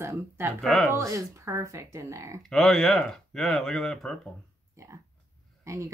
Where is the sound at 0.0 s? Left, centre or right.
Right.